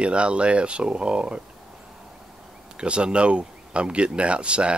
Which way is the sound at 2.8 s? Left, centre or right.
Right.